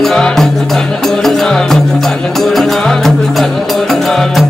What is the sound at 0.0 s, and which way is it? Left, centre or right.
Music, centre.